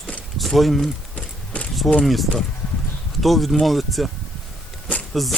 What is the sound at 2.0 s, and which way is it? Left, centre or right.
Speech, centre.